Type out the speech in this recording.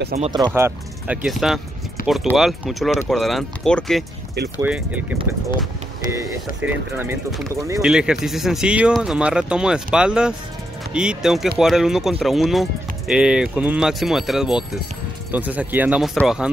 Empezamos a trabajar. Aquí está Portugal, muchos lo recordarán porque él fue el que empezó esta serie de entrenamientos junto conmigo. Y el ejercicio es sencillo, nomás retomo de espaldas y tengo que jugar el 1 contra 1 con un máximo de 3 botes. Entonces aquí andamos trabajando.